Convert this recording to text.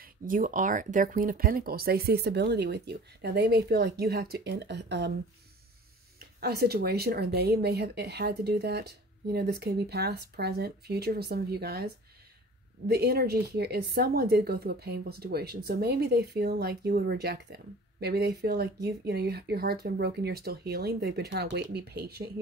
You are their Queen of Pentacles. They see stability with you. Now, they may feel like you have to end a situation, or they may have had to do that. You know, this could be past, present, future for some of you guys. The energy here is someone did go through a painful situation. So maybe they feel like you would reject them. Maybe they feel like your heart's been broken, you're still healing. They've been trying to wait and be patient here.